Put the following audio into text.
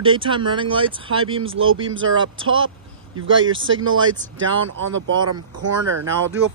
Daytime running lights, high beams, low beams are up top. You've got your signal lights down on the bottom corner. Now I'll do a